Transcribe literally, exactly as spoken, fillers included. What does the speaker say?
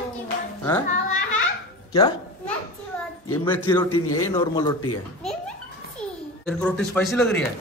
हाँ? क्या ये मेथी रोटी नहीं है, ये नॉर्मल रोटी है। तेरे को रोटी स्पाइसी लग रही है?